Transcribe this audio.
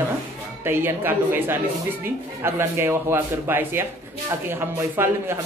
Tey yan kàddu ngay sànni ci bis bi ak lan ngay wax waa kër Baye Cheikh ak ki nga xam mooy Fall mi nga xam?